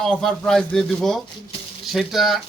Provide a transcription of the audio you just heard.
Offer price দিয়ে দিব, সেটা।